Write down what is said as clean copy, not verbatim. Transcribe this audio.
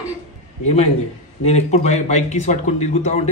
ఏమైంది? నేను ఎప్పుడు బైక్ కీస్ పట్టుకుని తిరుగుతా ఉంటే.